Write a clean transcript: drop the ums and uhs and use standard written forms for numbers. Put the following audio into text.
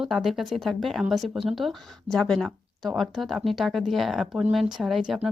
তাদের কাছেই থাকবে, এম্বাসি পর্যন্ত যাবে না। তো অর্থাৎ আপনি টাকা দিয়ে অ্যাপয়েন্টমেন্ট ছাড়াই যে আপনার